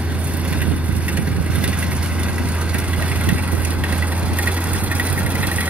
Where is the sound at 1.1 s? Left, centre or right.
Right.